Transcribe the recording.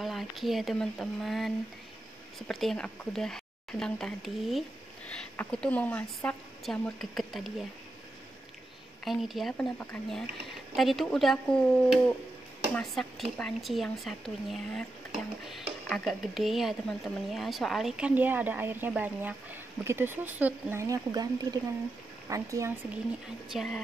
Lagi ya teman-teman, seperti yang aku udah bilang tadi, aku tuh mau masak jamur geget tadi ya. Ini dia penampakannya. Tadi tuh udah aku masak di panci yang satunya, yang agak gede ya teman-teman ya, soalnya kan dia ada airnya banyak, begitu susut. Nah ini aku ganti dengan panci yang segini aja.